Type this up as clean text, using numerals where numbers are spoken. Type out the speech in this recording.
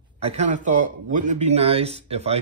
I kind of thought, wouldn't it be nice if I